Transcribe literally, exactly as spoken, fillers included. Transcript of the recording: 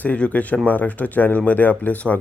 Education Maharashtra चॅनलमध्ये आपले स्वागत.